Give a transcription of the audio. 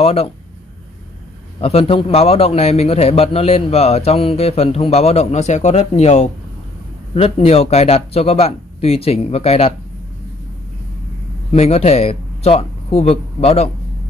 Báo động. Ở phần thông báo báo động này mình có thể bật nó lên, và ở trong cái phần thông báo báo động nó sẽ có rất nhiều cài đặt cho các bạn tùy chỉnh và cài đặt. Mình có thể chọn khu vực báo động.